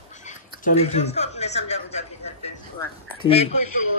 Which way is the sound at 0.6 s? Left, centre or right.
Centre.